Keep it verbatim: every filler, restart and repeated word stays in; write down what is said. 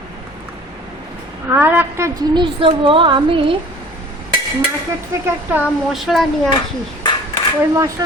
আর একটা জিনিস দেবো, আমি মার্কেট থেকে একটা মশলা নিয়ে আসি, ওই মশলা।